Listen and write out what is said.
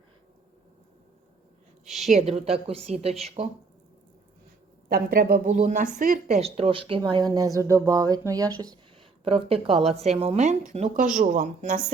Щедру таку сіточку. Там треба було на сир теж трошки майонезу додати, ну я щось провтикала цей момент. Ну, кажу вам, на сир.